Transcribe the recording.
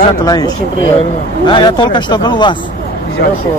Очень приятно. Да, я только что был у вас. Хорошо.